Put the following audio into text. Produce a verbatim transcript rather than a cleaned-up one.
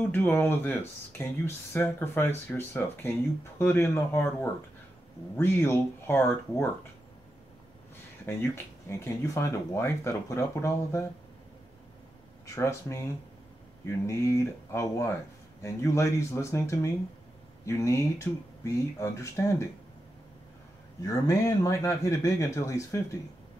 Do all of this? Can you sacrifice yourself? Can you put in the hard work? Real hard work. And you and can you find a wife that'll put up with all of that? Trust me, you need a wife. And you ladies listening to me, you need to be understanding. Your man might not hit it big until he's fifty.